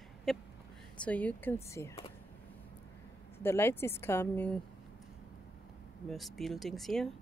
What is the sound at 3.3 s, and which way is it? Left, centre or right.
A woman's voice, centre.